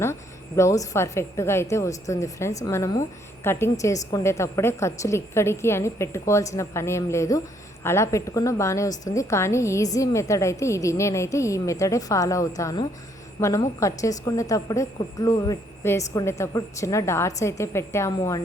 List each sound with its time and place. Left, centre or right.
0.0 s a woman's voice: centre